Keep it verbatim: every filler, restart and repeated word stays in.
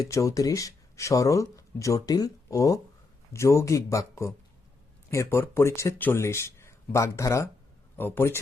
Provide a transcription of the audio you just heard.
চৌত্রিশ, সরল, জটিল ও যৌগিক বাক্য। এরপর পরিচ্ছেদ চল্লিশ, বাগধারা ও পরিচ্ছেদ।